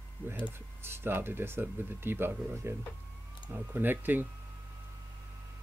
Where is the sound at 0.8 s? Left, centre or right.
Right.